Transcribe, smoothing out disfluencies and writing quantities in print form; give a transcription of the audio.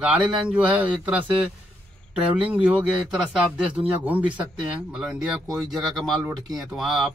गाड़ी लाइन जो है एक तरह से ट्रैवलिंग भी हो गया, एक तरह से आप देश दुनिया घूम भी सकते हैं। मतलब इंडिया कोई जगह का माल लोड किए हैं तो वहाँ आप।